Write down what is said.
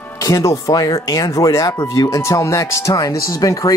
Kindle Fire Android app review. Until next time, this has been Crazy.